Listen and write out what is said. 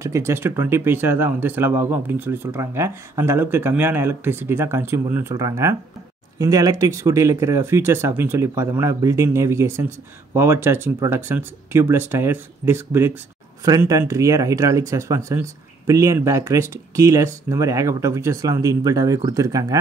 Just 20 பைசா தான் வந்து செலவாகும் அப்படின்னு சொல்லி சொல்கிறாங்க. அந்த அளவுக்கு கம்மியான எலக்ட்ரிசிட்டி தான் கன்சியூம் பண்ணுன்னு சொல்கிறாங்க. இந்த எலக்ட்ரிக் ஸ்கூட்டியில் இருக்கிற ஃபீச்சர்ஸ் அப்படின்னு சொல்லி பார்த்தோம்னா built in navigations, over charging protections, tubeless tyres, disc brakes, front and rear hydraulic suspensions, pillion back rest, keyless, இந்த மாதிரி ஏகப்பட்ட ஃபீச்சர்ஸ்லாம் வந்து இன்பில்டாகவே கொடுத்துருக்காங்க.